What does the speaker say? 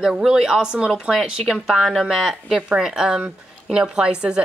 They're really awesome little plants. You can find them at different, you know, places.